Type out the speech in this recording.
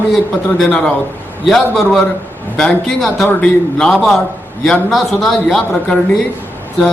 एक पत्र देणार आहोत. याचबरोबर बँकिंग अथॉरिटी, नाबार्ड यांना सुद्धा या प्रकरणी.